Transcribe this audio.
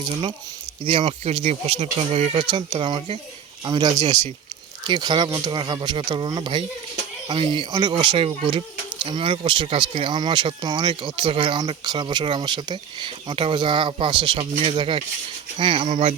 জন্য যদি আমাকে কেউ যদি প্রশ্ন করেন বা ইয়ে করছেন, তাহলে আমাকে, আমি রাজি আছি। কেউ খারাপ মতো খারাপ ভাষা কথা বলবো না ভাই। আমি অনেক অসহায় গরিব, আমি অনেক কষ্টের কাজ করি। আমার মা সৎ মা অনেক অত্যাচার করে, অনেক খারাপ ভাষা করে আমার সাথে। আমার টাকা যা আপা আছে সব নিয়ে দেখা। হ্যাঁ, আমার।